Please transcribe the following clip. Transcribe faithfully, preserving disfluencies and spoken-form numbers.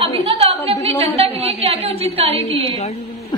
अभी तक आपने अपनी जनता के लिए क्या क्या उचित कार्य किए हैं?